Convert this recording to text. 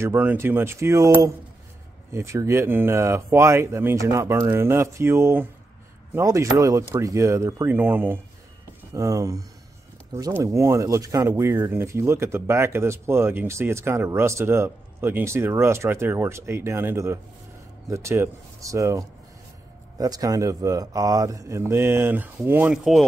You're burning too much fuel. If you're getting white, that means you're not burning enough fuel. And all these really look pretty good. They're pretty normal. There was only one that looked kind of weird, and if you look at the back of this plug, you can see it's kind of rusted up. Look, you can see the rust right there where it's ate down into the tip. So that's kind of odd. And then one coil.